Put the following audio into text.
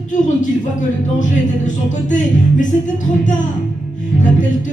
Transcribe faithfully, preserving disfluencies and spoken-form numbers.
Tourne qu'il voit que le danger était de son côté, mais c'était trop tard. La pelleteuse.